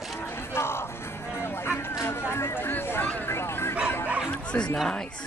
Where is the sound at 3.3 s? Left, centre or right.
Left.